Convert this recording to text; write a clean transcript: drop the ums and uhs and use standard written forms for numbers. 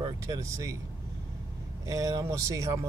Tennessee. And I'm going to see how much.